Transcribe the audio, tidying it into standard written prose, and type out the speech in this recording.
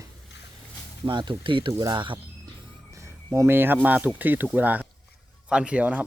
มาถูกที่ถูกเวลาครับ โมเมครับมาถูกที่ถูกเวลาครับ ควานเขียวนะครับ